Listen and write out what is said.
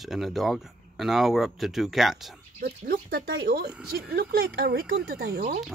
And a dog. And now we're up to two cats. But look, Tatay, oh. She look like a raccoon, Tatay, oh.